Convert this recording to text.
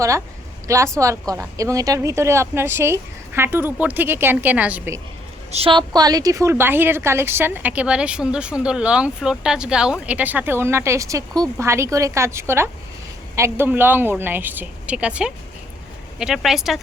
করা, glass work করা, এবং এটার ভিতরে আপনার সেই হাঁটুর উপর থেকে can can আসবে। সব কোয়ালিটিফুল বাহিরের কালেকশন, একেবারে সুন্দর সুন্দর long floor touch gown. এটার সাথে ওড়নাটা এসছে খুব ভারী করে কাজ করা, একদম লং ওড়না এসছে, ঠিক আছে। এটার প্রাইসটা।